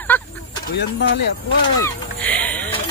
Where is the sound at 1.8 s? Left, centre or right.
Centre.